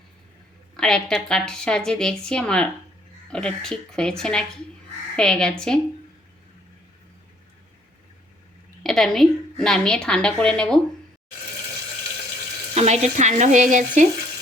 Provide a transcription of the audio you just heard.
আর একটা কাঠির সাহায্যে দেখছি আমার ওটা ঠিক হয়েছে নাকি। হয়ে গেছে। এটা আমি নামিয়ে ঠান্ডা করে নেব। আমার এটা ঠান্ডা হয়ে গেছে।